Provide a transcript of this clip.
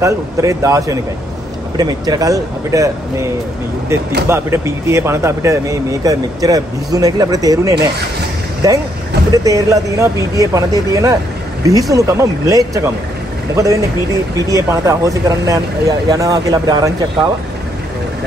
කල් උත්තරේ දාර්ශනිකයි. අපිට මෙච්චර කල් අපිට මේ යුද්ධෙත් තිබ්බා, අපිට PTA පනත අපිට මේක මෙච්චර බිහිසුණ කියලා අපිට තේරුනේ නෑ. දැන් අපිට තේරිලා තියෙනවා PTA පනතේ තියෙන බිහිසුණුකම, ම්ලේච්ඡකම. මොකද වෙන්නේ? PTA පනත අහෝසි කරන්න යනවා කියලා අපිට ආරංචියක් ආවා.